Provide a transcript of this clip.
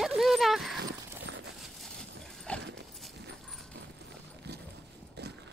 Luna.